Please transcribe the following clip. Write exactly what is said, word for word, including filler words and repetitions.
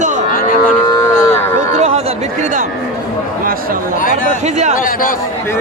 সতেরো হাজার বিক্রি দাম, মাশাআল্লাহ। তারপরে ফিজিয়ান।